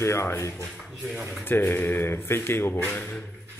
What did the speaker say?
呢部，即係飛機嗰部咧。